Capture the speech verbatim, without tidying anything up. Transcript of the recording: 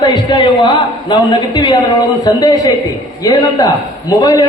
ಇಷ್ಟ ಯವ್ವ, ನಾವು ನಗತೀವಿ, ಅದ್ರೊಳಗೊಂದು ಸಂದೇಶ ಐತಿ. ಏನಂತ? ಮೊಬೈಲ್.